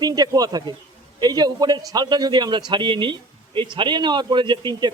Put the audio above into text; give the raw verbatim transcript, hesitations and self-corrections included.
তিনটে কোয়া থাকে। এই যে উপরের ছালটা যদি আমরা ছাড়িয়ে নিই, এই ছাড়িয়ে নেওয়ার পরে যে তিনটে।